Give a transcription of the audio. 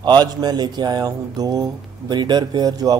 आज मैं लेके आया हूँ दो ब्रीडर पेयर जो।